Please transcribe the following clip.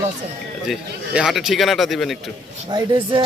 জি, এই হাটের ঠিকানাটা দিবেন একটু। ভাই, এটা হচ্ছে।